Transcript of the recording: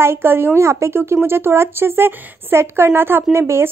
कर रही हूँ यहाँ पे, क्योंकि मुझे थोड़ा अच्छे से सेट करना था अपने बेस।